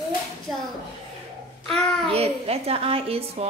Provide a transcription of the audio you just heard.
Letter I. Yes, letter I is for.